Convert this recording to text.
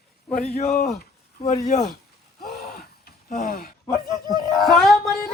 મરી ગયો, મરી ગયો, મરી ગયો. સાહેબ મરી.